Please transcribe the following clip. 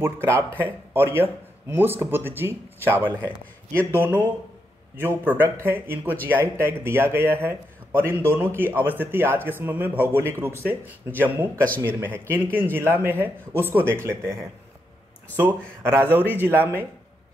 Would craft है और यह मुस्क बुदजी चावल है। ये दोनों जो प्रोडक्ट है इनको जीआई टैग दिया गया है और इन दोनों की अवस्थिति आज के समय में भौगोलिक रूप से जम्मू कश्मीर में है। किन किन जिला में है उसको देख लेते हैं। राजौरी जिला में